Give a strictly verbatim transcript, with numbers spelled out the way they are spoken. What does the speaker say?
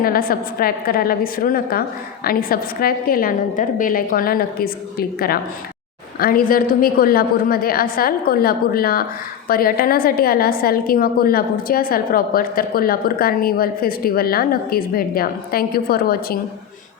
चॅनलला सबस्क्राईब करायला विसरू नका आणि सबस्क्राईब केल्यानंतर बेल आयकॉनला नक्कीच क्लिक करा. आणि जर तुम्ही कोल्हापूरमध्ये असाल, कोल्हापूरला पर्यटनासाठी आला असाल किंवा कोल्हापूरचे असाल प्रॉपर, तर कोल्हापूर कार्निवल फेस्टिवलला नक्कीच भेट द्या. Thank you for watching.